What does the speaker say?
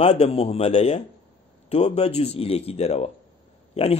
مادەم مهملەیە تۆ بە جزئی لێکی دەرەوە. یعنی.